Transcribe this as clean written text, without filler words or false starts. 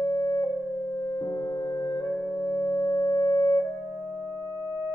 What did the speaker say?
(no speech)